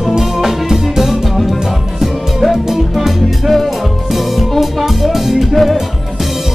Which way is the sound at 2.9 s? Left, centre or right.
Centre.